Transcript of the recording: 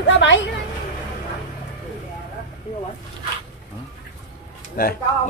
Đây.